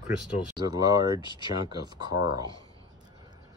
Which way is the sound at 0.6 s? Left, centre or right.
Centre.